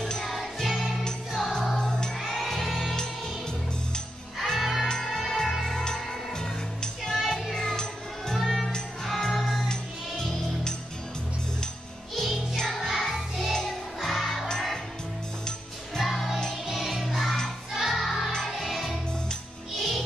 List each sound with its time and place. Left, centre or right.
0.0 s music: centre
2.1 s music: centre
3.0 s music: centre
4.5 s music: centre
4.8 s music: centre
7.5 s music: centre
8.4 s music: centre
9.6 s music: centre
12.5 s music: centre
12.8 s music: centre
16.0 s music: centre